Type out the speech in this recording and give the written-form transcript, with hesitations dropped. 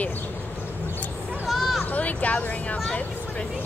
Holiday gathering outfits.